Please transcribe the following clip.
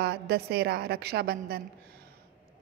Dussehra, Raksha Bandhan.